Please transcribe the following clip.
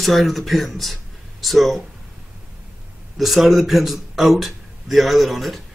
Side of the pins. So the side of the pins without the eyelet on it.